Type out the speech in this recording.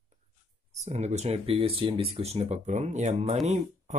So இந்த question previous TNPSC கொஸ்டினை பார்க்க போகிறோம். A money.